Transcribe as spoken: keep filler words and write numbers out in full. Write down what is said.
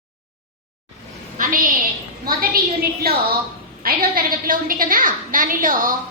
అనే మొదటి యూనిట్లో ఐదవ తరగతిలో ఉంది కదా, దానిలో.